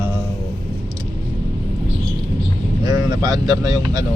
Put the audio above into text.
Ngayon, napa-under na yung ano.